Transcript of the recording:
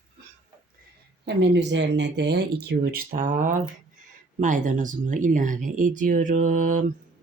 Hemen üzerine de 2-3 dal maydanozumu ilave ediyorum.